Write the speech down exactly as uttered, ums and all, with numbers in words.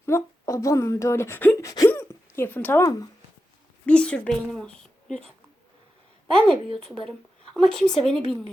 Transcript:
Buna abanın böyle yapın, tamam mı? Bir sürü beğenim olsun. Lütfen. Ben de bir YouTuber'ım. Ama kimse beni bilmiyor.